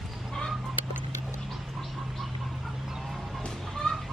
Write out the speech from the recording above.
(no speech)